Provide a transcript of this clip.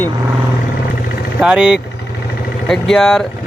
તારીખ 11.